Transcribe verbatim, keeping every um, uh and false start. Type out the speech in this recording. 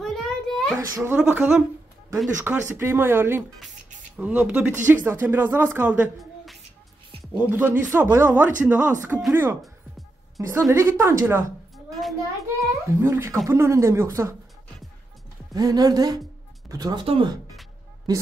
Nerede? Gel şuralara bakalım. Ben de şu kar spreyimi ayarlayayım. Allah, bu da bitecek zaten, birazdan az kaldı. O bu da Nisa bayağı var içinde ha, sıkıp duruyor. Nisa nereye gitti Angela? Nerede? Bilmiyorum ki, kapının önünde mi yoksa? E, nerede? Bu tarafta mı?